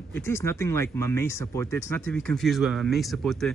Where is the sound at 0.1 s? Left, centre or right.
Centre.